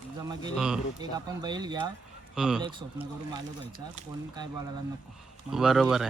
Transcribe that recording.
जमा केली, एक आपण बैल घ्या, आपलं एक स्वप्न करू मालक व्हायचा, कोण काय बोलायला नको. बरोबर आहे.